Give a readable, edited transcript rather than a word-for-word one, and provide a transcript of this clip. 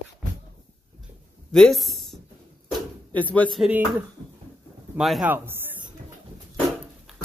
This is what's hitting my house.